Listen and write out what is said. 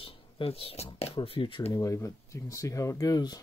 That's for future anyway, but you can see how it goes.